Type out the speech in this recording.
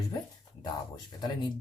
বসবে? দা বসবে। তাহলে।